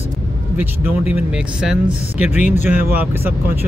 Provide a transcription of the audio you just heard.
which don't even make sense. कि dreams जो हैं वो आपके सबकॉन्शियस।